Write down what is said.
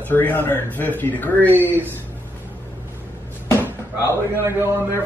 350 degrees. Probably gonna go in there.